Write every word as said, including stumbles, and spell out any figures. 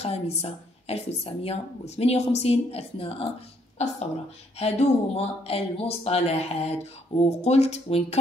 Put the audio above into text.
الخامسة ألف وتسعمائة وثمانية وخمسين أثناء الثورة. هادو هما المصطلحات، وقلت وإن.